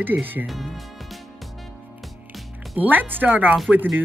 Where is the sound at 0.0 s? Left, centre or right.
Right.